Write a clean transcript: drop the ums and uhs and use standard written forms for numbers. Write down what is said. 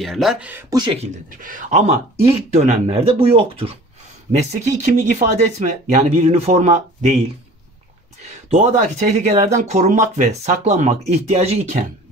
Yerler bu şekildedir. Ama ilk dönemlerde bu yoktur. Mesleki kimlik ifade etme, yani bir üniforma değil. Doğadaki tehlikelerden korunmak ve saklanmak ihtiyacı iken.